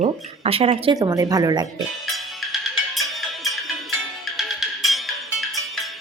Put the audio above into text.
আশা রাখছি তোমাদের ভালো লাগবে।